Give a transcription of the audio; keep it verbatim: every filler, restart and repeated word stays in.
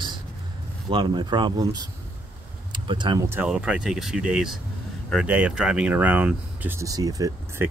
A lot of my problems, but time will tell. It'll probably take a few days or a day of driving it around just to see if it fixes.